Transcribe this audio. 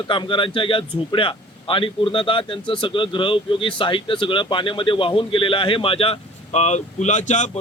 कामगारांच्या या झोपड्या आणि पूर्णतः त्यांचं सगळं गृहउपयोगी साहित्य सगळं पाण्यामध्ये वाहून गेलेलं आहे. माझ्या पुलाच्या.